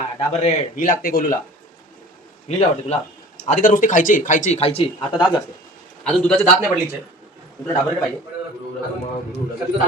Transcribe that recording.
Dabur red ही लागते गोलूला. ही आवडते तुला. आधी तर नुसती खायची खायची खायची, आता दात घासते. अजून दुधाचे दात नाही पडले हिचे. तुला डाबर रेड पाहिजे.